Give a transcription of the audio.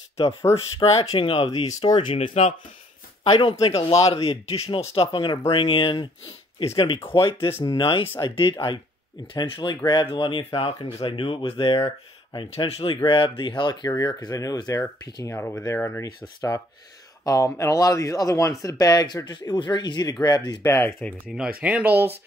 The first scratching of these storage units. Now, I don't think a lot of the additional stuff I'm going to bring in is going to be quite this nice. I intentionally grabbed the Millennium Falcon because I knew it was there. I intentionally grabbed the Helicarrier because I knew it was there, peeking out over there underneath the stuff. And a lot of these other ones, the bags are just, it was very easy to grab these bags. They have nice handles.